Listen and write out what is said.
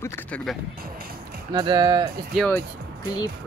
Пытка тогда. Надо сделать клип.